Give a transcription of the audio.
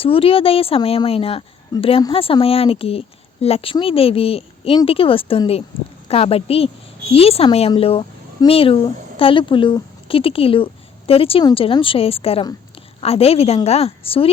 సూర్యోదయ సమయమైన బ్రహ్మ సమయానికి లక్ష్మీదేవి ఇంటికి వస్తుంది. కాబట్టి ఈ సమయంలో మీరు తలుపులు, కిటికీలు తెరిచి ఉంచడం శ్రేయస్కరం. అదేవిధంగా.